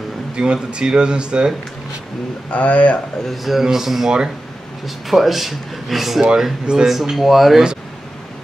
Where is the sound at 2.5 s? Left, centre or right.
Left.